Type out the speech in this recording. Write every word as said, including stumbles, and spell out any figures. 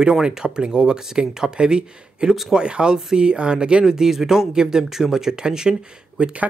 We don't want it toppling over because it's getting top heavy. It looks quite healthy, and again with these we don't give them too much attention. With cacti.